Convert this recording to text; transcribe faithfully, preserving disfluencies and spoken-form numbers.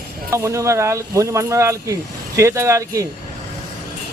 మునిమరాలు ముని మన్మరాలకి, శ్వేత గారికి.